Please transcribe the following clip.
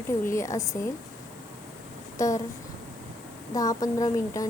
ठेवली असेल तर 10-15 मिनटांनी.